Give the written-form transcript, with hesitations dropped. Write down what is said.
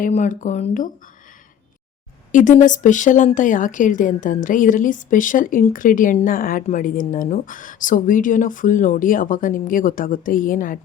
ಮಾಡಿಕೊಂಡು. ಇದನ್ನು ಸ್ಪೆಷಲ್ ಅಂತ ಯಾಕೆ ಹೇಳಿದೆ ಅಂತಂದರೆ, ಇದರಲ್ಲಿ ಸ್ಪೆಷಲ್ ಇಂಗ್ರೀಡಿಯೆಂಟ್ನ ಆ್ಯಡ್ ಮಾಡಿದ್ದೀನಿ ನಾನು. ಸೊ ವೀಡಿಯೋನ ಫುಲ್ ನೋಡಿ, ಆವಾಗ ನಿಮಗೆ ಗೊತ್ತಾಗುತ್ತೆ ಏನು ಆ್ಯಡ್.